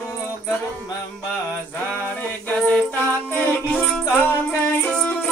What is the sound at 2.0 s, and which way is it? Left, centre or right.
Music, centre.